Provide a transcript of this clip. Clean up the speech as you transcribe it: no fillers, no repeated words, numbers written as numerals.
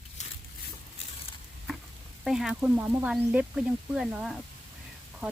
ไปหาคุณหมอเมื่อวานเล็บก็ยังเปื้อนเนาะ ขอ